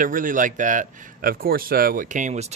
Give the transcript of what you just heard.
I really like that. Of course, what came was